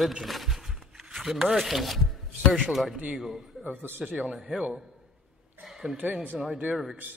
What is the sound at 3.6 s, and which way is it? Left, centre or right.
Speech, right.